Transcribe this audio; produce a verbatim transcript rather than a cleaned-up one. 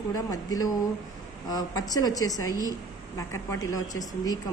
కూడా మధ్యలో పచ్చలు వచ్చేసాయి. బ్యాకర్ పార్ట్ ఇలా వచ్చేస్తుంది.